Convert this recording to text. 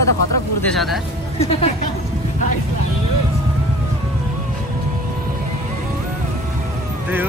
त खतरा कुर्दैछ त। त्यही हो।